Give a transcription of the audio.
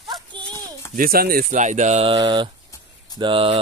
This one is like the.